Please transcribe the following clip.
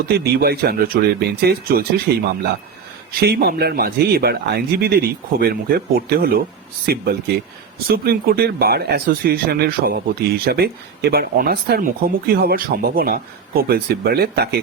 Dy চন্দ্রচূড়ের বেঞ্চে চলছে সেই মামলা। সেই মামলার মাঝেই এবার আইনজীবীদেরই ক্ষোভের মুখে পড়তে হলো সিব্বলকে। সুপ্রিম কোর্টের বার অ্যাসোসিয়েশনের সভাপতি হিসাবে এবার অনাস্থার মুখোমুখি হওয়ার সম্ভাবনা কপিল সিব্বলের। তাকে।